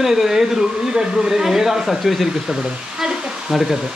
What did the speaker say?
ഈ ബെഡ്റൂമിൽ ഏതാണ് സച്ചുവിന് ശരിക്കും ഇഷ്ടപ്പെടുന്നത്? നടുക്കത്തെ.